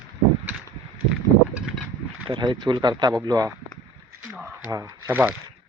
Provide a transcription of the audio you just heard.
तर हे चूल करता बबलू हा. हा, शबास.